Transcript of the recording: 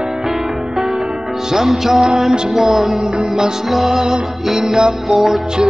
Sometimes one must love enough for two.